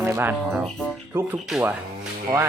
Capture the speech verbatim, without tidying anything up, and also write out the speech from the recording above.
ในบ้านของเราทุกๆตัว เพราะว่า